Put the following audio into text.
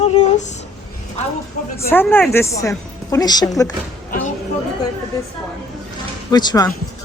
Arıyoruz. Sen neredesin? Bu ne şıklık? I will probably go for this one. Which one?